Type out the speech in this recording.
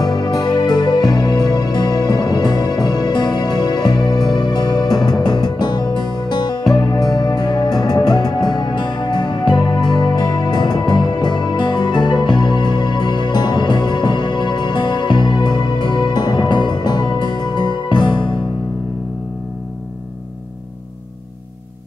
(no speech)